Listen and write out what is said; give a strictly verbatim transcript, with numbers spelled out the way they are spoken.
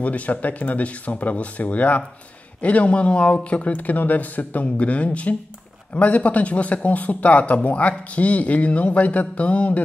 Vou deixar até aqui na descrição para você olhar. Ele é um manual que eu acredito que não deve ser tão grande, mas é importante você consultar, tá bom? Aqui ele não vai dar tão